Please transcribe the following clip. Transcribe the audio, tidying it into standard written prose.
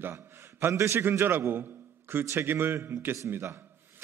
반드시 근절하고 그 책임을 묻겠습니다.